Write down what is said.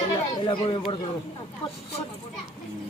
எல்லா பூவையும் போட சொல்லுங்க.